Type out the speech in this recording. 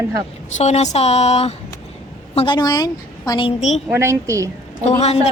Half. So, nasa, magkano nga yan? 190? 190.